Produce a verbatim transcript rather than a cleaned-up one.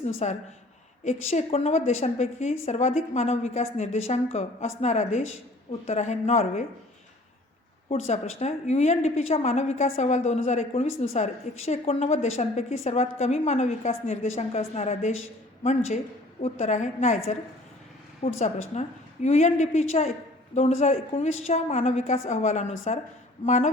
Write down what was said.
नुसार एकशे एकोणनव्वद देशांपैकी सर्वाधिक मानव विकास निर्देशांक असणारा देश? उत्तर आहे नॉर्वे. पुढचा प्रश्न, U N D पीच्या मानव विकास अहवाल दोन हजार एकोणवीसनुसार एकशे एकोणनव्वद देशांपैकी सर्वात कमी मानव विकास निर्देशांक असणारा देश म्हणजे? उत्तर आहे नायजर. पुढचा प्रश्न, U N D पीच्या दोन हजार एकोणवीसच्या मानव विकास अहवालानुसार मानव.